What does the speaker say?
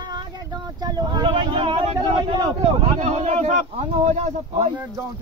आगे गाँव चलो। चलो भैया, आगे गाँव चलो, आगे हो जाओ सब। आगे हो जाओ सब कोई।